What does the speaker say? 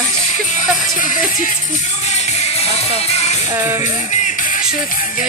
Je suis perturbée du tout. Attends. Je vais.